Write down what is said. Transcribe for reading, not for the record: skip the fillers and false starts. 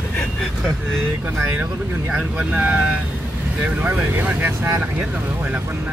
Thì con này nó có vẫn còn nhẹ hơn con để nói về cái mặt xe xa nặng nhất rồi nó phải là con.